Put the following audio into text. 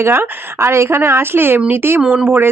আর এখানে আসলে এমনিতেই মন ভরে।